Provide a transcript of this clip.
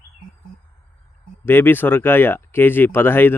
Baby సొరకాయ KG 15.